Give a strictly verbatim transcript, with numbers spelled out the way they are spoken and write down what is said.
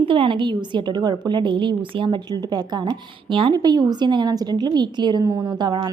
നിങ്ങൾക്ക് വേണമെങ്കിൽ യൂസ് ചെയ്യട്ടോ, ഒരു കുഴപ്പമില്ല. ഡെയിലി യൂസ് ചെയ്യാൻ പറ്റുള്ളൊരു പാക്കാണ്. ഞാനിപ്പോൾ യൂസ് ചെയ്യുന്നത് എങ്ങനെയാണെന്ന് വെച്ചിട്ടുണ്ടെങ്കിൽ വീക്ക്ലി ഒരു മൂന്നോ തവണ.